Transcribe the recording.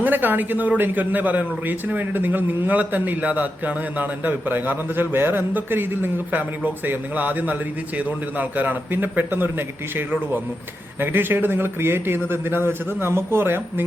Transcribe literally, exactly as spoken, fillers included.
അങ്ങനെ കാണിക്കുന്നവരോട് എനിക്ക് ഒന്നേ പറയാനുള്ളൂ, റീച്ചിന് വേണ്ടിയിട്ട് നിങ്ങൾ നിങ്ങളെ തന്നെ ഇല്ലാതാക്കുകയാണ് എന്നാണ് എന്റെ അഭിപ്രായം. കാരണം എന്താ വെച്ചാൽ വേറെ എന്തൊക്കെ രീതിയിൽ നിങ്ങൾക്ക് ഫാമിലി ബ്ലോഗ്സ് ചെയ്യാം. നിങ്ങൾ ആദ്യം നല്ല രീതിയിൽ ചെയ്തുകൊണ്ടിരുന്ന ആൾക്കാരാണ്, പിന്നെ പെട്ടെന്ന് ഒരു നെഗറ്റീവ് ഷെയ്ഡിലോട്ട് വന്നു. നെഗറ്റീവ് ഷെയ്ഡ് നിങ്ങൾ ക്രിയേറ്റ് ചെയ്യുന്നത് എന്തിനാന്ന് വെച്ചത് നമുക്കും അറിയാം.